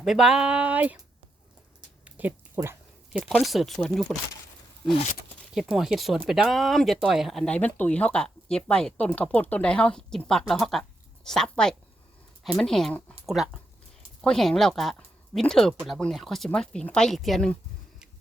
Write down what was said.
บ๊ายบาย เฮ็ดพุ่นล่ะเฮ็ดคอนเสิร์ตสวนอยู่พุ่นล่ะ เฮ็ดหัวเฮ็ดสวนไปดำอย่าต่อยอันใดมันตุยเฮากะเก็บไว้ต้นข้าวโพดต้นใดเฮากินปักแล้วเฮากะสับไว้ ให้มันแห้งกุละ พอแห้งแล้วกะ winter พุ่นละเบิ่งเนี่ยเขาสิมาผิงไฟอีกเที่ยหนึง